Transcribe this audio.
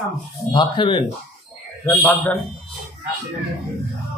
ভাত খাবেন? দেন ভাত দেন।